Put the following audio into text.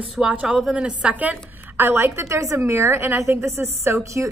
Swatch all of them in a second. I like that there's a mirror, and I think this is so cute.